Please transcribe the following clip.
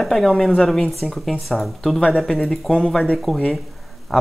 Pegar um menos 0,25, quem sabe. Tudo vai depender de como vai decorrer a